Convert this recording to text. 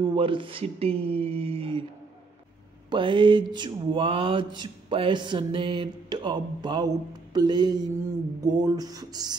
University. Page was passionate about playing golf.